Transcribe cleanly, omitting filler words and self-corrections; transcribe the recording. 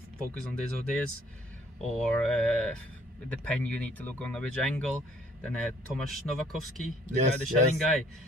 Focus on this or this, or the pen you need to look on which angle. Then Tomasz Nowakowski, the guy, the shelling guy.